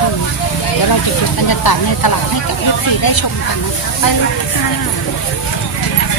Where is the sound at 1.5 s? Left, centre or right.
Left.